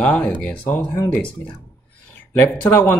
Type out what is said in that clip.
여기에서 사용되어 있습니다. left라고 하는